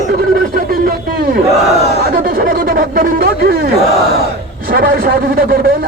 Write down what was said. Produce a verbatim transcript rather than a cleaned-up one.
বৈষ্ণববৃন্দ কি, আগত সমাগত ভক্তবৃন্দ কি, সবাই সহযোগিতা করবেন।